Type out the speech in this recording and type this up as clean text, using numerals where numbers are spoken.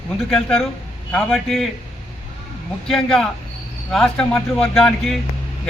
ముందుకెళ్తారు. కాబట్టి ముఖ్యంగా రాష్ట్ర మంత్రివర్గానికి.